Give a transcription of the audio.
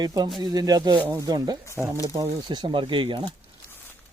ഇപ്പം ഇതിന്റെ അകത്ത് ഇതുണ്ട്. നമ്മളിപ്പോൾ സിസ്റ്റം വർക്ക് ചെയ്യുകയാണ്.